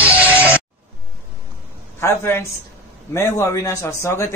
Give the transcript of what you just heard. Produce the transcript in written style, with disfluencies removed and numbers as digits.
Hi friends, मैं हूं अविनाश और स्वागत।